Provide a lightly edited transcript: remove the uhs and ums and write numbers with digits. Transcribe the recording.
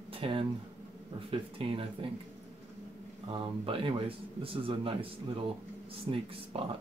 10 or 15, I think. But anyways, this is a nice little sneak spot.